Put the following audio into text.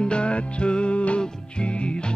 I took Jesus.